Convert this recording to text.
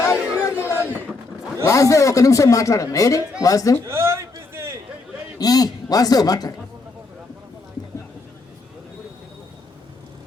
వాసుదేవ్ ఒక నిమిషం మాట్లాడమ్మా. ఏడి వాసుదేవ్? ఈ వాసుదేవ్ మాట్లాడు.